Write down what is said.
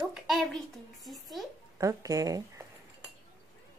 Look everything, you see? Okay.